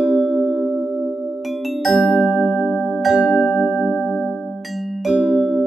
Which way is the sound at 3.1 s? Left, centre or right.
Right.